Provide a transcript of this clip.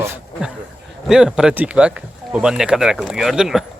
Değil mi? Pratik bak. Baban ne kadar akıllı, gördün mü?